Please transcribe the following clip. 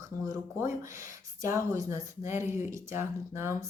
Махнули рукою, стягують з нас енергію і тягнуть нам.